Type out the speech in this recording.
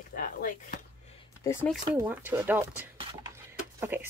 That, like, this makes me want to adult. Okay,